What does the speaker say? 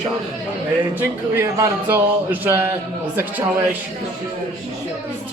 Dziękuję bardzo, że zechciałeś.